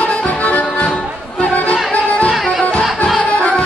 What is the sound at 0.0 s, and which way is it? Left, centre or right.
Music, left.